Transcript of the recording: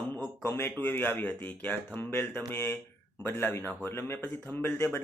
અમુક કમેન્ટો એવી આવી હતી કે આ થંબનેલ તમે બદલાવી નાખો, એટલે મેં પછી થંબનેલ તે.